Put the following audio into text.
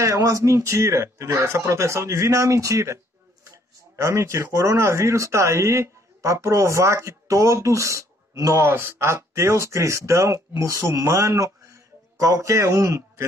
É umas mentiras, entendeu? Essa proteção divina é uma mentira. É uma mentira. O coronavírus está aí para provar que todos nós, ateus, cristãos, muçulmano, qualquer um, entendeu?